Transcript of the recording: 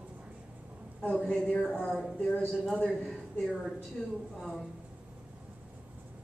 Okay, there are two.